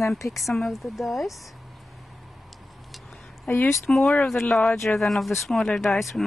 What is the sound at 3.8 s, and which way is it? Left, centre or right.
A woman's voice, centre.